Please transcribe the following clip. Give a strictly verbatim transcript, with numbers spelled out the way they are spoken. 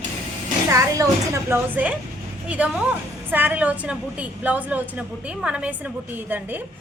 శారీలో వచ్చిన బ్లౌజే ఇదేమో. శారీలో వచ్చిన బుటీ, బ్లౌజ్లో వచ్చిన బుటీ, మనం వేసిన బుటీ ఇదండి.